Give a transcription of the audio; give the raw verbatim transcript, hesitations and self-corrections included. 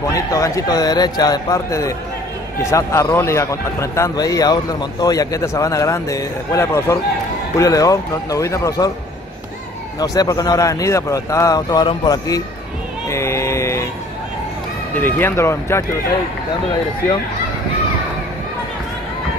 Bonito ganchito de derecha de parte de quizás Arroli, conectando ahí a Osler Montoya, que es de Sabana Grande, escuela del profesor Julio León. No, no vino el profesor, no sé por qué no habrá venido, pero está otro varón por aquí eh, dirigiendo a los muchachos, está dando la dirección.